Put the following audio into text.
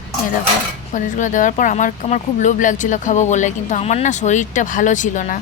এই দেখো, পনিরগুলো দেওয়ার পর আমার আমার খুব লোভ লাগছিলো খাবো বলে, কিন্তু আমার না শরীরটা ভালো ছিল না।